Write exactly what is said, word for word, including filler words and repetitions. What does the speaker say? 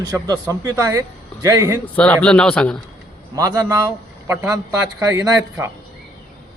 शब्द संपित आहे. जय हिंद. सर, आपलं नाव सांगा ना. माझं नाव पठाण ताजखा इनायत खा.